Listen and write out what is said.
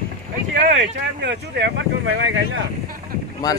Anh chị ơi, cho em nhờ chút để em bắt con máy bay cái nhá.